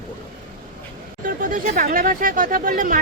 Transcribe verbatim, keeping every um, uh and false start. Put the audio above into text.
উত্তরপ্রদেশে বাংলা ভাষায় কথা বললে।